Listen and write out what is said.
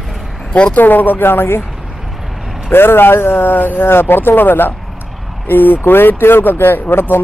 പുറത്തുള്ളവർക്കൊക്കെ ആണെങ്കിൽ വേറെ പുറത്തുള്ളവരല്ല, ഈ കുവൈറ്റുകൾക്കൊക്കെ ഇവിടെ.